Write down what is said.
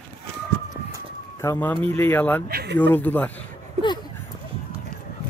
Tamamıyla yalan, yoruldular.